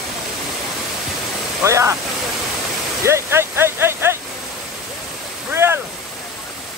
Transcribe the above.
Oh yeah. Hey, hey, hey, hey, hey. Real.